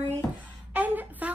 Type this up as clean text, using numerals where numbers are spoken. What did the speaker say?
And